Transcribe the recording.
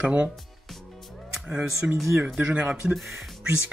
Notamment ce midi, déjeuner rapide, puisque